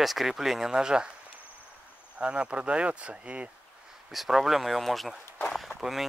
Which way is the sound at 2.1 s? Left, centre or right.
Right.